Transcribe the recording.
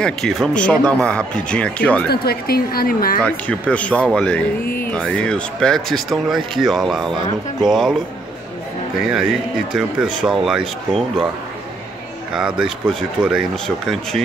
Aqui, vamos só dar uma rapidinha aqui, olha. Tanto é que tem animais. Tá aqui o pessoal, olha aí. Isso. Tá aí, os pets estão aqui, ó, lá no colo. Tem aí, e tem o pessoal lá expondo, ó. Cada expositor aí no seu cantinho.